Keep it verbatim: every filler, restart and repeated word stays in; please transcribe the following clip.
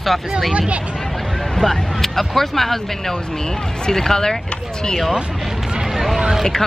Office lady. But of course my husband knows me. See the color? It's teal. It comes